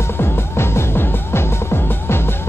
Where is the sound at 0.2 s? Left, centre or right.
Left.